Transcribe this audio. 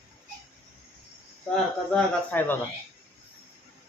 सारखा जागाच आहे बघा.